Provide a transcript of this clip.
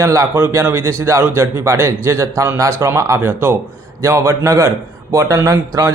લાખો રૂપિયાનો વિદેશી દારૂ ઝડપી પાડેલ, જે જથ્થાનો નાશ કરવામાં આવ્યો હતો. જેમાં વડનગર બોટલ નંગ 3.